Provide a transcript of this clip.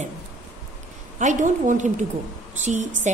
I don't want him to go, she said.